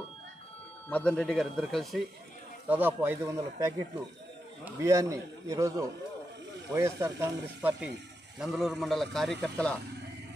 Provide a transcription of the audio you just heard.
మదన్ రెడ్డి గారు ఇద్దరు కలిసి దాదాపు 500 ప్యాకెట్లు బియ్యాన్ని ఈరోజు వైఎస్ఆర్ కాంగ్రెస్ పార్టీ నందలూరు మండల కార్యకర్తల.